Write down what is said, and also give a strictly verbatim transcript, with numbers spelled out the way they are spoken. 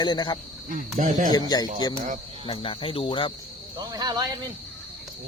เลยนะครับ ได้แต้ม เกมใหญ่เกมหนักๆให้ดูนะครับ สองไปห้าร้อยแอดมิน